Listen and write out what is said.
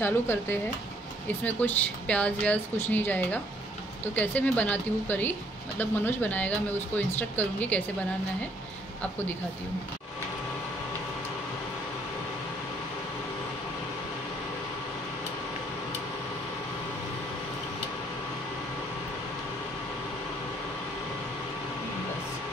चालू करते हैं। इसमें कुछ प्याज व्याज कुछ नहीं जाएगा। तो कैसे मैं बनाती हूँ करी, मतलब मनोज बनाएगा, मैं उसको इंस्ट्रक्ट करूँगी कैसे बनाना है, आपको दिखाती हूँ। बस।